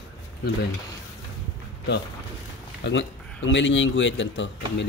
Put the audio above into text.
Ano ba yan? Ito. Pag may linya yung guhit, ganito. Pag may